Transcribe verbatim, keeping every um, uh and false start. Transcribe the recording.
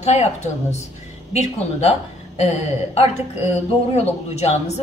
Hata yaptığınız bir konuda artık doğru yolu bulacağınızı.